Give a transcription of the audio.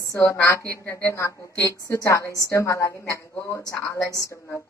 So నాకేంటంటే నాకు cakes చాలా ఇష్టం, అలాగే మ్యాంగో చాలా ఇష్టం నాకు.